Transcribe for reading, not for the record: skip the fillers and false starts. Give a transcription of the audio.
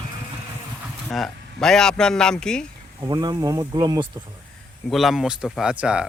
হ্যাঁ ভাইয়া, আপনার নাম কি? আমার নাম মোহাম্মদ গোলাম মোস্তফা। গোলাম মোস্তফা। আচ্ছা,